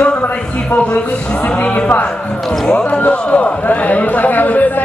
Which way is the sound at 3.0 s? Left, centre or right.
Left.